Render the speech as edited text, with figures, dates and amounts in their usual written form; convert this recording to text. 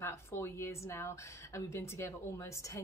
About 4 years now, and we've been together almost 10